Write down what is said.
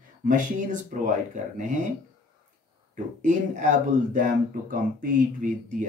Machines provide करने हैं to enable them to compete with the